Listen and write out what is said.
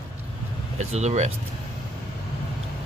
As do the rest.